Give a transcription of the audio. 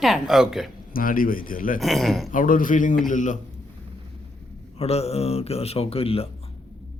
Okay. നാഡി വൈദ്യം അല്ലേ? അവിടെ ഒരു ഫീലിംഗും ഇല്ലല്ലോ, അവിടെ ഷോക്ക് ഇല്ല.